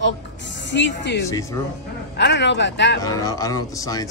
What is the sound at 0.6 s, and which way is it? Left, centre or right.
Speech, left.